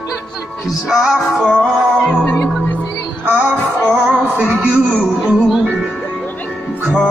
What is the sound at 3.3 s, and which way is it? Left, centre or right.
Music, right.